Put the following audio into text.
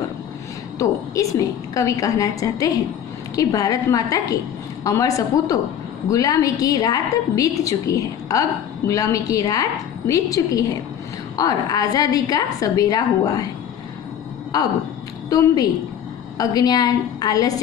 तो इसमें कवि कहना चाहते हैं कि भारत माता के अमर सपूतों, गुलामी की रात बीत चुकी है, अब गुलामी की रात बीत चुकी है और आज़ादी का सवेरा हुआ है। अब तुम भी अज्ञान, आलस्य।